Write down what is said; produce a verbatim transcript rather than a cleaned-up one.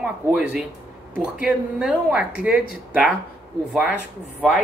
Uma coisa, hein? Porque não acreditar, o Vasco vai.